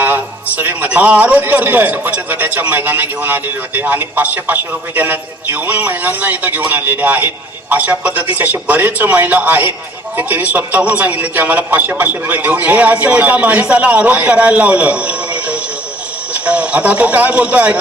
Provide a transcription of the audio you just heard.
सभेमध्ये हा आरोप करतोय. बचत गटाच्या महिलांना घेऊन आलेले होते आणि 500-500 रुपये त्यांना देऊन महिलांना इथं घेऊन आलेले आहेत. अशा पद्धतीचे असे बरेच महिला आहेत, ते त्यांनी स्वतःहून सांगितले की आम्हाला 500-500 रुपये देऊन हे असं एका घेऊन आलेले माणसाला आरोप आहेत. करायला लावलं. आता तो काय बोलतोय?